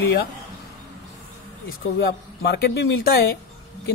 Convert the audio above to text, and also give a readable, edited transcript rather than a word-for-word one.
लिया, इसको भी आप मार्केट भी मिलता है।